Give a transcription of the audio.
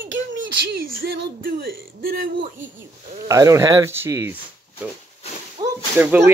Give me cheese, then I'll do it. Then I won't eat you. I don't have cheese. Well, But we